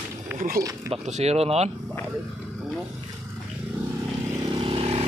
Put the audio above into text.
Back to zero noon. Balik. Uno.